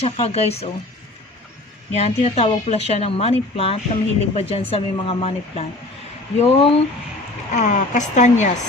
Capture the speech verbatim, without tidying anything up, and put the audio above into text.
Tsaka guys, oh. Yan, tinatawag pala siya ng money plant. Na mahilig ba dyan sa may mga money plant? Yung uh, kastanyas.